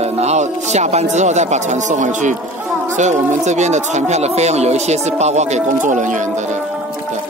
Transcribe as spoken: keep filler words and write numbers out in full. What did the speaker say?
然后下班之后再把船送回去。所以我们这边的船票的费用有一些是包括给工作人员的，对。